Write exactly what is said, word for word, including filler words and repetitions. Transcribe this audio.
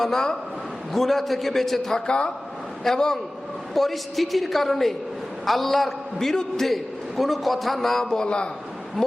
মানা, গুনাহ থেকে বেঁচে থাকা এবং পরিস্থিতির কারণে আল্লাহর বিরুদ্ধে কোনো কথা না বলা।